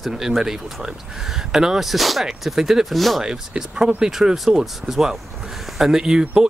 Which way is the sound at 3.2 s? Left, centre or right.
Centre.